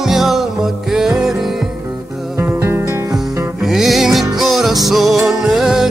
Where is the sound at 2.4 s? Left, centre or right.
Right.